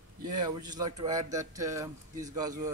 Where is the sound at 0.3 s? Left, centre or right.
Centre.